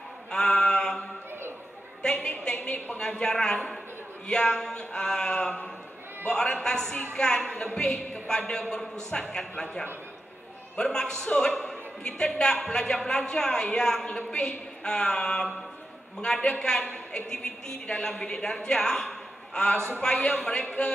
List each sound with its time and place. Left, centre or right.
0.3 s mantra: centre
2.2 s a woman's voice: left